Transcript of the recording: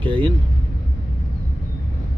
كاين.